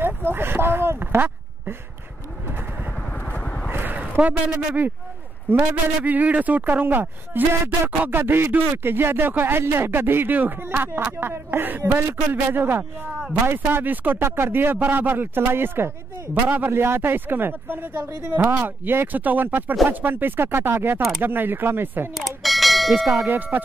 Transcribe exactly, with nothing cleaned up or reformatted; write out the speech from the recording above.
एक सौ सत्तावन। वो पहले मैं भी मैं पहले भी वीडियो शूट करूंगा। ये देखो गधी डूक, ये देखो एल गधी डूक। बिल्कुल भेजूंगा भाई साहब। इसको टक्कर दिए, बराबर चलाई इसके, बराबर लिया था इसको मैं। चल रही थी। हाँ ये एक सौ चौवन पचपन पचपन पे इसका कट आ गया था जब नहीं निकला मैं इससे। इसका आ गया एक सौ।